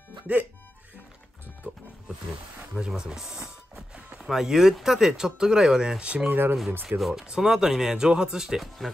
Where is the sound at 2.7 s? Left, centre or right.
Centre.